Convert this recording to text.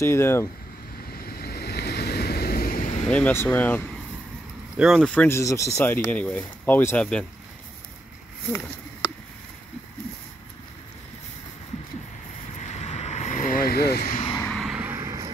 See them. They mess around. They're on the fringes of society anyway. Always have been. I don't like this.